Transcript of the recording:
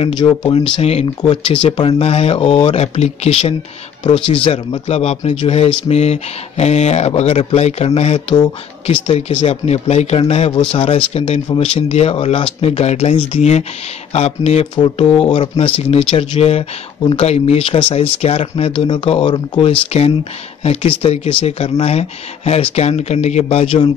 जो पॉइंट्स हैं इनको अच्छे से पढ़ना है और एप्लीकेशन प्रोसीजर, मतलब आपने जो है इसमें अब अगर अप्लाई करना है तो किस तरीके से आपने अप्लाई करना है वो सारा इसके अंदर इंफॉर्मेशन दिया है। और लास्ट में गाइडलाइंस दी हैं, आपने फ़ोटो और अपना सिग्नेचर जो है उनका इमेज का साइज़ क्या रखना है दोनों का, और उनको स्कैन किस तरीके से करना है। स्कैन करने के बाद जो।